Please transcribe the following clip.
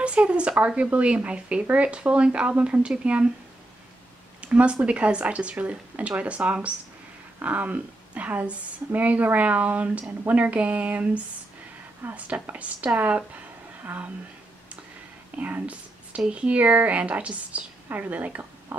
I'd say this is arguably my favorite full-length album from 2PM, mostly because I just really enjoy the songs. It has Merry-Go-Round and Winter Games, Step by Step, and Stay Here, and I really like all